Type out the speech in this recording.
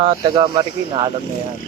Taga Marikina, alam na yan.